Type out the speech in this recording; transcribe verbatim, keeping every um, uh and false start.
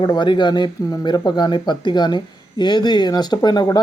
వరి కానీ, మిరప కానీ, పత్తి కానీ ఏది నష్టపోయినా కూడా.